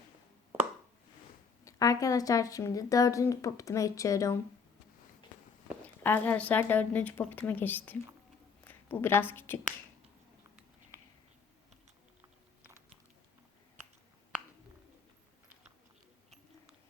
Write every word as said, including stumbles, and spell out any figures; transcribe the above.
Arkadaşlar şimdi dördüncü popitime geçiyorum. Arkadaşlar dördüncü popitime geçtim. Bu biraz küçük.